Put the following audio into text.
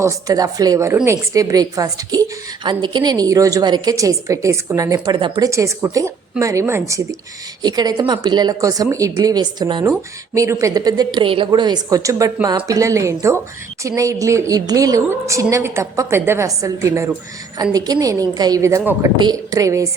వస్తుంది ఆ flavour next day బ్రేక్ఫాస్ట్కి. అందుకే నేను ఈ రోజు వరకే చేసి పెట్టేసుకున్నాను. ఎప్పటికప్పుడే చేసుకుంటే మరి మంచిది. ఇక్కడైతే మా పిల్లల కోసం ఇడ్లీ వేస్తున్నాను. మీరు పెద్ద పెద్ద ట్రేలో కూడా వేసుకోవచ్చు, బట్ మా పిల్లలు ఏంటో చిన్న ఇడ్లీలు చిన్నవి తప్ప పెద్దవి అస్సలు తినరు. అందుకే నేను ఇంకా ఈ విధంగా ఒకటి ట్రే వేసాను.